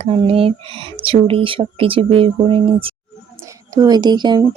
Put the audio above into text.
কানের চুড়ি সব কিছু বের করে নিয়েছি। তো এদিকে আমি।